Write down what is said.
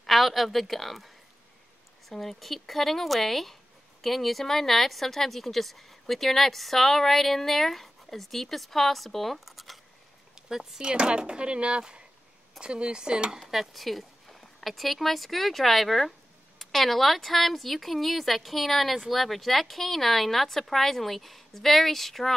Out of the gum. So I'm going to keep cutting away. Again, using my knife. Sometimes you can just, with your knife, saw right in there as deep as possible. Let's see if I've cut enough to loosen that tooth. I take my screwdriver, and a lot of times you can use that canine as leverage. That canine, not surprisingly, is very strong.